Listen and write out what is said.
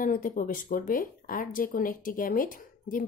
প্রবেশ করবে, আর যে কোনো একটি গ্যামেট ডিম।